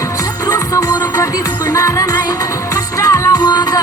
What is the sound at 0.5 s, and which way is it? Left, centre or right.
Music, left.